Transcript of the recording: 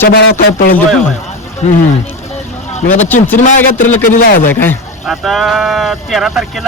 बळावर काय पळेल ते पळेल. मग आता चिंचणी माया यात्रेला कधी जायचं आहे काय? आता 13 तारखेला.